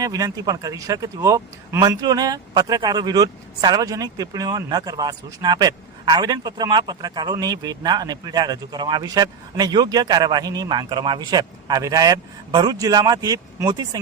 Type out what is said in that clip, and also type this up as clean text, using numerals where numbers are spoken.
વિનંતી પણ કરી છે કે તેઓ મંત્રીઓને પત્રકારો વિરુદ્ધ સાર્વજનિક ટિપ્પણીઓ ન કરવા સૂચના આપે. આવેદનપત્રમાં પત્રકારોની વેદના અને પીડા રજૂ કરવામાં આવી છે અને યોગ્ય કાર્યવાહીની માંગ કરવામાં આવી છે. આ વેળાએ ભરૂચ જિલ્લામાંથી મોટી